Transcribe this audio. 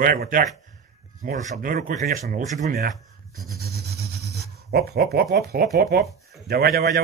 Вот так. Можешь одной рукой, конечно, но лучше двумя. Оп, оп, оп, оп, оп, оп, оп. Давай, давай, давай.